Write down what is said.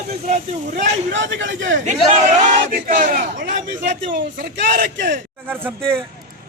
ಮೀಸಲಾತಿ ಒಳ ವಿರೋಧಿಗಳಿಗೆ, ಒಳ ಮೀಸಲಾತಿ ಸರ್ಕಾರಕ್ಕೆ. ಸಂಘರ್ಷ ಸಮಿತಿ.